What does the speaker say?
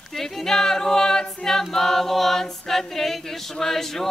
Tik nerods, nemalons, kad reik išvažiuot.